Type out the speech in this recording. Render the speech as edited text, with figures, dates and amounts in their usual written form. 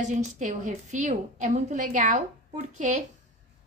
A gente ter o refil é muito legal, porque